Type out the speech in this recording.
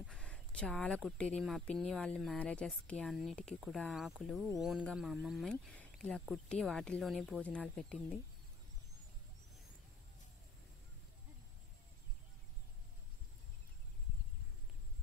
చాలా కుట్టేది. మా పిన్ని వాళ్ళ మ్యారేజెస్కి అన్నిటికీ కూడా ఆకులు ఓన్గా మా అమ్మమ్మ ఇలా కుట్టి వాటిల్లోనే భోజనాలు పెట్టింది.